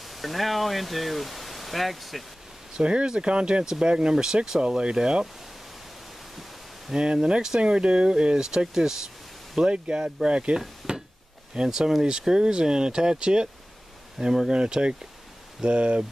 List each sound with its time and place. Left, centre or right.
0.0 s speech: centre
2.7 s speech: right
4.6 s speech: right
7.0 s speech: right
9.7 s speech: right
10.8 s a sound: centre
11.5 s speech: right
14.1 s speech: centre
14.5 s speech: right